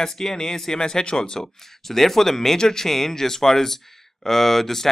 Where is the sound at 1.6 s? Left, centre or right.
Centre.